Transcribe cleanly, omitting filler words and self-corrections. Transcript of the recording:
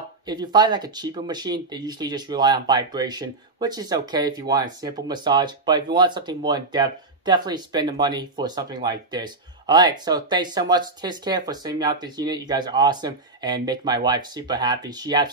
If you find like a cheaper machine, they usually just rely on vibration, which is okay if you want a simple massage, but if you want something more in depth, definitely spend the money for something like this. Alright, so thanks so much Tisscare for sending me out this unit. You guys are awesome and make my wife super happy. She